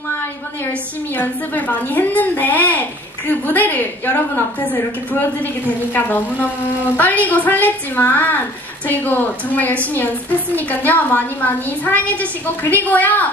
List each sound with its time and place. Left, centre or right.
1.1 s a woman's voice: left
5.9 s a woman's voice: left